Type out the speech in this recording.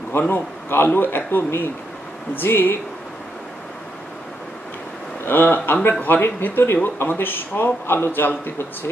ঘন কালো এত মেঘ যে আমরা ঘরের ভেতরেও আমাদের সব আলো জ্বালতে হচ্ছে।